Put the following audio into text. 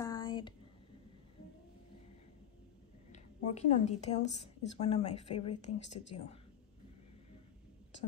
Side. Working on details is one of my favorite things to do. So